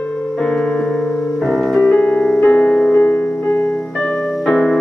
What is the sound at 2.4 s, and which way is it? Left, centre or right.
Music, centre.